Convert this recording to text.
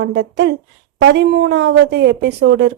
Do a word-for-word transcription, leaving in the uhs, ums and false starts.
காண்டத்தில் பதிமூணாவது எபிசோடிற்கு.